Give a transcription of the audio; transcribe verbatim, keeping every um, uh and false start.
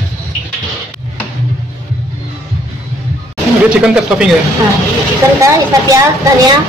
ये चिकन का स्टफिंग है। हाँ, चिकन का, इसका प्याज, धनिया।